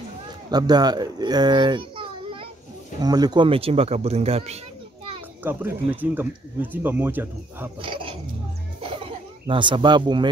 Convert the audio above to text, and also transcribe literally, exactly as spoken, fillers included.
Labda eh, mlikuwa mmechimba kaburi ngapi? Kaburi tumechimba tumechimba moja tu hapa. Na sababu.